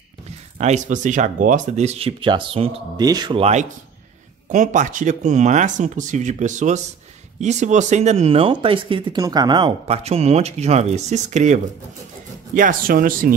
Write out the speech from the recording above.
Aí, se você já gosta desse tipo de assunto, deixa o like, compartilha com o máximo possível de pessoas. E se você ainda não está inscrito aqui no canal, partiu um monte aqui de uma vez, se inscreva e acione o sininho.